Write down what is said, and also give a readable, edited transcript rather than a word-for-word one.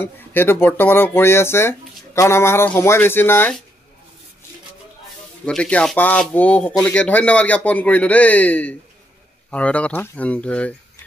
সেইটো বৰ্তমানো কৰি আছে, কাৰণ আমাৰ হাতত সময় বেছি নাই। গতিকে আপা, বৌ সকলোকে ধন্যবাদ জ্ঞাপন কৰিলোঁ দেই। আৰু এটা কথা, এণ্ড।